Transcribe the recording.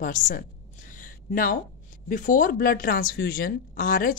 person. Now, before blood transfusion, Rh